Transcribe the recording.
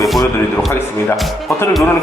보여드리도록 하겠습니다. 버튼을 누르는